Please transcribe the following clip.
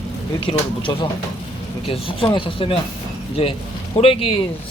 1kg를 묻혀서 이렇게 숙성해서 쓰면 이제 호래기.